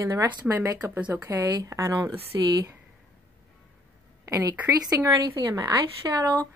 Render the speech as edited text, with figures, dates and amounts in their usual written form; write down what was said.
And the rest of my makeup is okay. I don't see any creasing or anything in my eyeshadow.